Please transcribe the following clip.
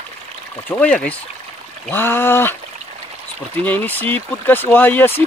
Kita coba ya guys. Wah, sepertinya ini siput guys. Wah iya, siput.